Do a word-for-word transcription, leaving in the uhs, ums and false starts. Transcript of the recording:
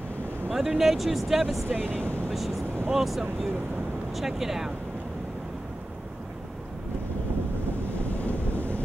Mother Nature's devastating, but she's also beautiful. Check it out.